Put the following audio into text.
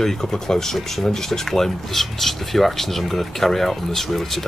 Show you a couple of close-ups and then just explain the few actions I'm going to carry out on this really today.